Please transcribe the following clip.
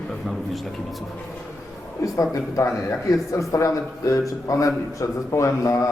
Pewno również dla kibiców. I ostatnie pytanie. Jaki jest cel stawiany przed Panem i przed zespołem na